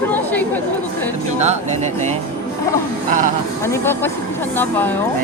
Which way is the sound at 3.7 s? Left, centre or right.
Centre.